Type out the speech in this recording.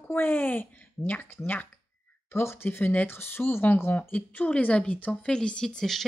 Coué, gnac, gnac. Portes et fenêtres s'ouvrent en grand et tous les habitants félicitent ces